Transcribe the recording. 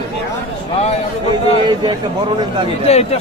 এই যে একটা বরণের দাবি। এটা।